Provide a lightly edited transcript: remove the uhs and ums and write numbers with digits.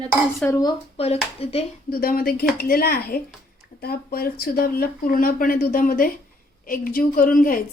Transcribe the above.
आता हा सर्व परत तिथे दुधामध्ये घेतलेला आहे. आता हा परतसुद्धा आपल्याला पूर्णपणे दुधामध्ये एकजीव करून घ्यायचा.